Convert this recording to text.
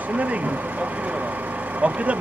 Sen nereye gidiyorsun? Olib.